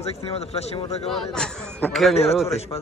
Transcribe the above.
ځکه نیوه د فلاش مو راګولې. کم یې.